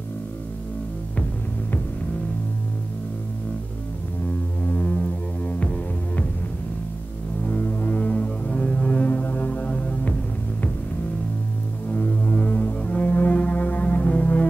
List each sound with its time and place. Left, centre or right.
4.6 s music: left
7.4 s music: centre
11.9 s music: centre